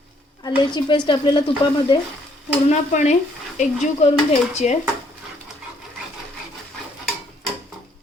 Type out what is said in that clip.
आल्याची पेस्ट आपल्याला तुपामध्ये पूर्णपणे एकजीव करून घ्यायची आहे.